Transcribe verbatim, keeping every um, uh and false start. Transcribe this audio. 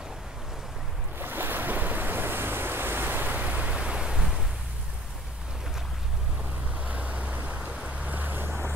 (no speech)